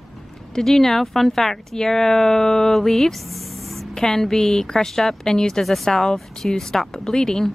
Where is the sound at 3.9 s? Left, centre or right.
Centre.